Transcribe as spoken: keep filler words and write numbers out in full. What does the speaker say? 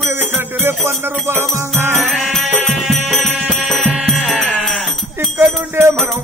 కంటే రేపు అన్నారు బామా. ఇక్కడ నుండే మనం.